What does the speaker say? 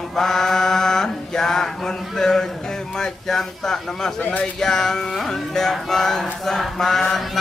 បានចាកមន្ទិលជាមច្ចន្តនមស្នេយ៉ាងនមស្មាន។